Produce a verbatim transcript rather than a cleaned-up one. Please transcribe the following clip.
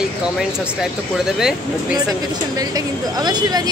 Comment, subscribe তো করে দেবে, নোটিফিকেশন বেলটা কিন্তু অবশ্যই বাজিয়ে।